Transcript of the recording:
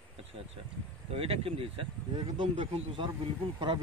ଆଚ୍ଛା, ତ ଏଇଟା କେମିତି ହେଇଛି ସାର୍? ଏକଦମ ଦେଖନ୍ତୁ ସାର୍, ବିଲକୁଲ ଖରାପ।